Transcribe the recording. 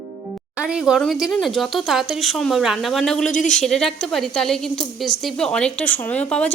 আর এই গরমের দিনে না যত তাড়াতাড়ি সম্ভব রান্নাবান্নাগুলো যদি সেরে রাখতে পারি, তাহলে কিন্তু বেশ দেখবে অনেকটা সময়ও পাওয়া যায়।